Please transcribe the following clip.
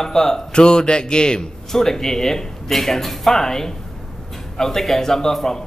Through that game. Through the game, they can find. I will take an example from